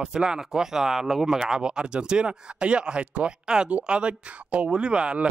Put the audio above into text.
Filaana kooxda lagu magacaabo Argentina ayaa ahayd koox aad u adag oo weliba la.